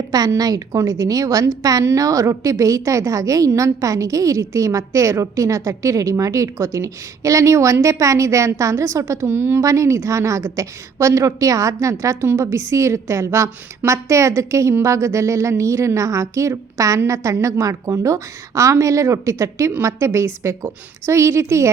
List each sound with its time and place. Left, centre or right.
0.1 s a woman's voice: right
9.2 s a woman's voice: right
9.6 s a woman's voice: right